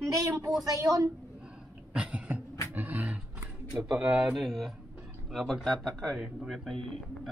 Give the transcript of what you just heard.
Hindi, yung pusa yon. Napaka ano yun, ah. Nakapagtataka eh. Bakit may